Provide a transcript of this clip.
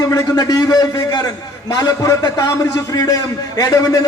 വിളിക്കുന്ന ഡിവൈഎഫ്ഐക്കാരൻ മലപ്പുറത്തെ താമിർ ജിഫ്രിയുടെയും എടവിന്റെ.